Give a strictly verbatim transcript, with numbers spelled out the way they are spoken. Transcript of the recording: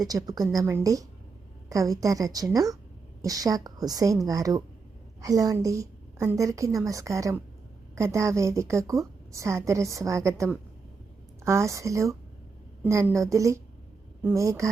చెప్పుకుందామండి. కవిత రచన ఇషాక్ హుసేన్ గారు. హలో అండి, అందరికీ నమస్కారం. కథావేదికకు సాదర స్వాగతం. ఆశలు నన్నొదిలి మేఘ.